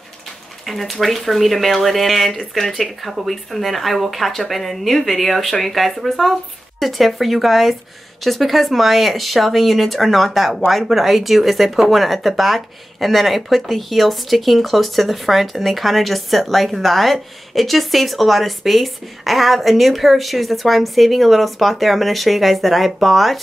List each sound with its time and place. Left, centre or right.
0.7 s speech: centre